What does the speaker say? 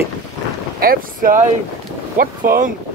FC Quách Phương.